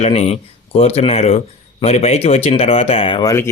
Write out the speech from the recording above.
కోరుతున్నారు. మరి పైకి వచ్చిన తర్వాత వాళ్ళకి.